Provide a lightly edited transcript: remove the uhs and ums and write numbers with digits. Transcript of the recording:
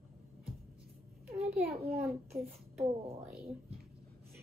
I didn't want this boy.